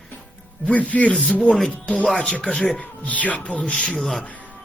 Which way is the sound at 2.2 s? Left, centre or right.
Left.